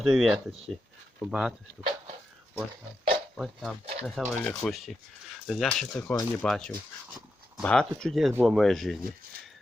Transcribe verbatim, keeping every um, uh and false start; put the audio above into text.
Веточці. По багато штук. Ось там, ось там, на самій верхушці. Я ще такого не бачив. Багато чудес було в моїй житті.